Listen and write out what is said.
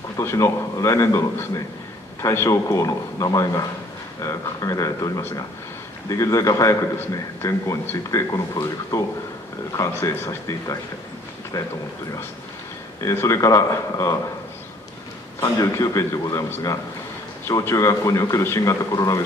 今年の来年度のですね、対象校の名前が掲げられておりますが、できるだけ早くですね、全校についてこのプロジェクトを完成させていただきたいと思っております。それから39ページでございますが、小中学校における新型コロナウイルス。